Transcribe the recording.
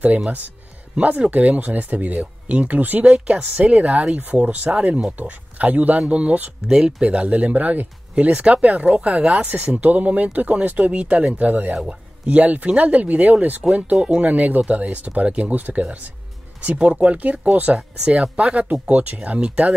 Extremas, más de lo que vemos en este video. Inclusive hay que acelerar y forzar el motor, ayudándonos del pedal del embrague. El escape arroja gases en todo momento y con esto evita la entrada de agua. Y al final del video les cuento una anécdota de esto para quien guste quedarse. Si por cualquier cosa se apaga tu coche a mitad